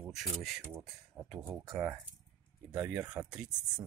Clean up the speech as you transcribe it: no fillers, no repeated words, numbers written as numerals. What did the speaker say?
Получилось вот от уголка и до верха 30